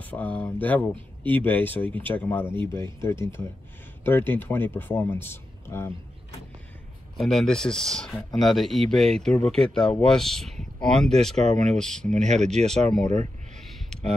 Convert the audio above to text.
They have a eBay, so you can check them out on eBay. 1320 Performance. And then this is another eBay turbo kit that was on this car when it had a GSR motor.